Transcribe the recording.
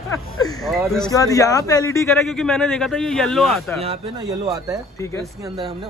और उसके बाद यहाँ पे एलईडी करा, क्योंकि मैंने देखा था ये येलो आता है। यहाँ पे ना येलो आता है, ठीक है। इसके अंदर हमने